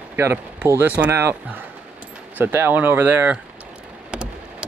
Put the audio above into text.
Got to pull this one out, set that one over there.